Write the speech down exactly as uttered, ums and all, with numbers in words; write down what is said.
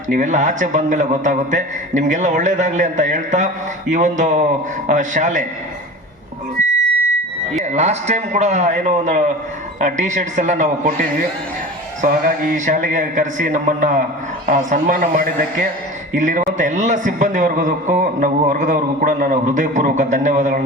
ನೀವೆಲ್ಲ ಆಚೆ ಬಂದ್ಮೇಲೆ ಗೊತ್ತಾಗುತ್ತೆ. ನಿಮಗೆಲ್ಲ ಒಳ್ಳೇದಾಗ್ಲಿ ಅಂತ ಹೇಳ್ತಾ, ಈ ಒಂದು ಆ, ಶಾಲೆ ಲಾಸ್ಟ್ ಟೈಮ್ ಕೂಡ ಏನೋ ಒಂದು ಟೀ ಶರ್ಟ್ಸ್ ಎಲ್ಲ ನಾವು ಕೊಟ್ಟಿದ್ವಿ. ಸೊ ಹಾಗಾಗಿ ಈ ಶಾಲೆಗೆ ಕರೆಸಿ ನಮ್ಮನ್ನ ಆ, ಸನ್ಮಾನ ಮಾಡಿದ್ದಕ್ಕೆ ಇಲ್ಲಿರುವಂಥ ಎಲ್ಲ ಸಿಬ್ಬಂದಿ ವರ್ಗದಕ್ಕೂ ನಾವು ವರ್ಗದವ್ರಿಗೂ ಕೂಡ ನಾನು ಹೃದಯಪೂರ್ವಕ ಧನ್ಯವಾದಗಳನ್ನ.